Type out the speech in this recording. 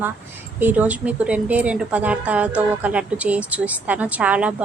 ఈరోజు మీకు రెండే రెండు పదార్థాలతో ఒక లడ్డు చేసి చూస్తాను. చాలా.